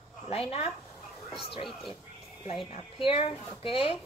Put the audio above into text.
Line up, straight it. Line up here, okay?